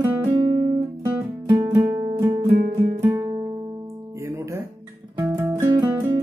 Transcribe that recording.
ये नोट है।